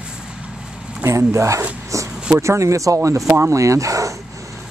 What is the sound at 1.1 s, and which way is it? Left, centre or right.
Speech, right.